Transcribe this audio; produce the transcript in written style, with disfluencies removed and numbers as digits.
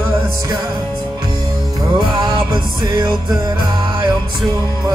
Schat, waar bezielt de rij om.